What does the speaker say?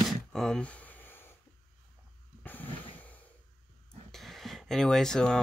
Anyway, so.